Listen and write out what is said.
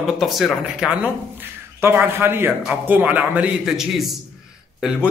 بالتفصيل رح نحكي عنه. طبعا حاليا عم قوم على عملية تجهيز.